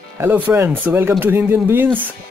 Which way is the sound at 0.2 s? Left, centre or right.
Right.